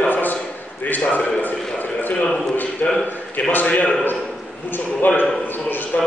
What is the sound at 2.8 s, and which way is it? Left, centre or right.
A man's voice, left.